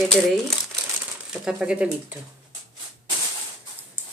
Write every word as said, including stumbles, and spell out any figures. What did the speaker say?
Paquete, ¿veis? Ya está el paquete listo.